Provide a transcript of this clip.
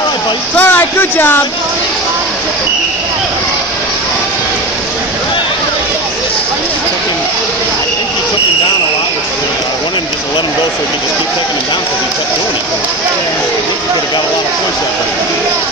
It's all right, good job. I think he took him down a lot. I wanted him just to let him go so he could just keep taking him down because he kept doing it to him. I think he could have got a lot of points that way.